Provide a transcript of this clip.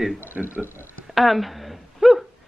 Whew.